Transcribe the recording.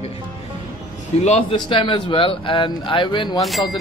He lost this time as well, and I win 1000.